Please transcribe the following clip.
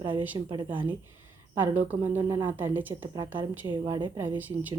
ప్రవేశింపడు గాని పరలోకమందున్న నా తండ్రి చిత్త ప్రకారం చేయువాడే ప్రవేశించును.